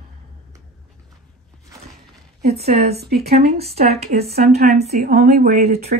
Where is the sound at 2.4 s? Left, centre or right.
Centre.